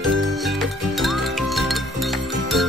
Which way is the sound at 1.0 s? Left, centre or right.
Centre.